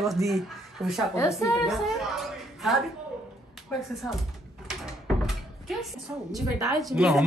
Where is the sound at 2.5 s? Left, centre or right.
Centre.